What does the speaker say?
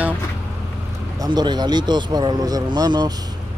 Dando regalitos para los hermanos.